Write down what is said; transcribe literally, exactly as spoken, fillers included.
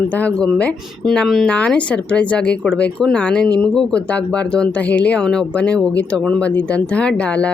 ಅಂತಹ ಗೊಂಬೆ ನಮ್ಮ ನಾನೇ ಸರ್ಪ್ರೈಸಾಗಿ ಕೊಡಬೇಕು, ನಾನೇ ನಿಮಗೂ ಗೊತ್ತಾಗಬಾರ್ದು ಅಂತ ಹೇಳಿ ಅವನ ಒಬ್ಬನೇ ಹೋಗಿ ತೊಗೊಂಡು ಬಂದಿದ್ದಂತಹ ಡಾಲರ್.